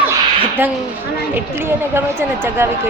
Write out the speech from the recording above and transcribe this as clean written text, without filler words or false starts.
પતંગ એટલી એને ગમે છે ને ચગાવી કે.